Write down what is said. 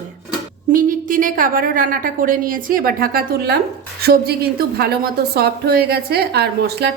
Minute তিনেক আবারও রান্নাটা করে নিয়েছি। এবার ঢাকা তুললাম। সবজি কিন্তু ভালো মতো সফট হয়ে গেছে আর মশলা।